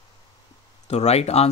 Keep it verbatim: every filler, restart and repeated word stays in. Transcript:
तो right answer.